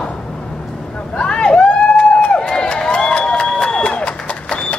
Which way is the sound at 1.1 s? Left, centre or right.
Left.